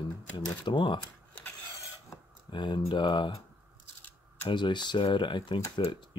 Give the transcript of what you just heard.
And lift them off. And as I said, I think that